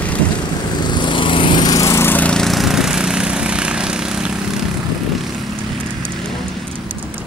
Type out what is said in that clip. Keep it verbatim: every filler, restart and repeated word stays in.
(no speech)